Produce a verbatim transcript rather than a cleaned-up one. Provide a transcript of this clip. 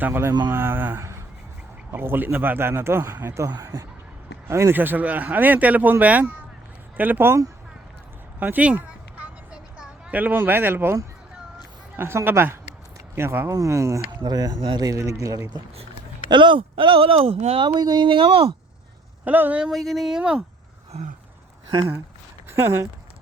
Ko lang yung mga makukulit na bata na to. Ito. Ay, nagsasal... Ano yan? Telephone ba yan? Telephone? Panching? Telephone ba yan? Telephone? Ah, saan ka ba? Yan ko ako nar- naririnig nila rito. Hello! Hello! Hello! Naamoy ko yung hininga mo! Hello! Naamoy ko yung hininga mo!